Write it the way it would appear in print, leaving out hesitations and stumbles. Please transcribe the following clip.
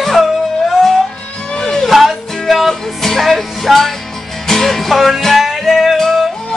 Pass du auf das Feld und let it.